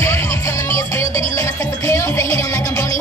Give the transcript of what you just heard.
He keep telling me it's real that he love my sex appeal. He said he don't like I'm bony.